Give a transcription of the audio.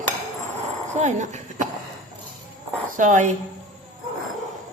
ซอยเนาะ ซอย